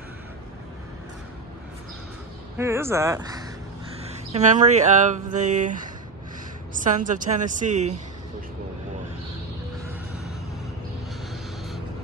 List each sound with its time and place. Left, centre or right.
2.5 s speech: centre
4.0 s speech: right
6.7 s a sound: right
7.1 s speech: right